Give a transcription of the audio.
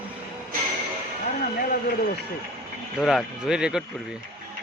আরে না, মেলা জোরে বসছে। ধরাক জহির রেকর্ড করবি।